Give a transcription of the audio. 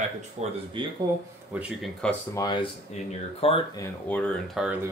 Package for this vehicle, which you can customize in your cart and order entirely.